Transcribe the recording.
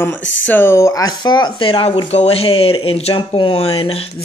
So I thought that I would go ahead and jump on